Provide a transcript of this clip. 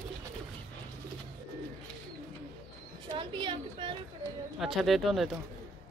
शान भी आपके पैर में पड़ेगा। अच्छा देता हूँ देता हूँ।